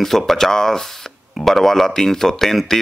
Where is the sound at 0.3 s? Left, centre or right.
Centre.